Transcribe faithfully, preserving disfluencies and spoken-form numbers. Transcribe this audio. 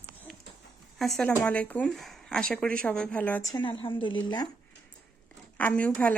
আসসালামু আলাইকুম, আশা করি সবাই ভালো আছেন। আলহামদুলিল্লাহ, আমিও ভালো।